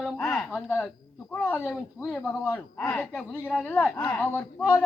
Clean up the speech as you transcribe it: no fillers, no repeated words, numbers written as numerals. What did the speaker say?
அந்த சுக்கராதேவன் சூரிய பகவான் உதிக்கிறார் இல்ல, அவர் பாத.